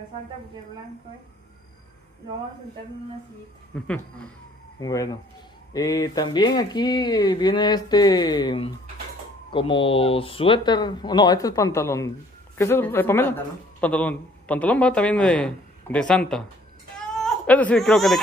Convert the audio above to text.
Resalta porque es blanco, ¿eh? Lo vamos a sentar en una sillita. Bueno, también aquí viene este como suéter, no, este es pantalón. ¿Qué es eso, Este es un Pamela? Pantalón. Pantalón, pantalón va también de Santa. Es decir, creo que le